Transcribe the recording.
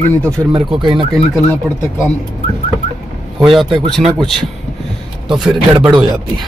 नहीं तो फिर मेरे को कहीं ना कहीं निकलना पड़ता है, काम हो जाता है कुछ ना कुछ, तो फिर गड़बड़ हो जाती है।